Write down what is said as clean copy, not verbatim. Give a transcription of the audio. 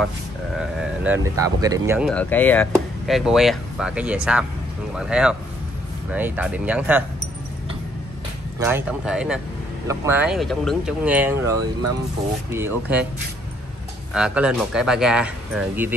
Lên để tạo một cái điểm nhấn ở cái boe và cái về sau, các bạn thấy không? Đấy, tạo điểm nhấn ha. Đấy, tổng thể nè, lốc máy và chống đứng chống ngang rồi mâm phuộc gì ok. Có lên một cái ba ga.